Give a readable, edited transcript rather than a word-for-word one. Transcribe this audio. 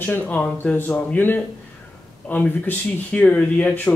On this unit, if you can see here, the actual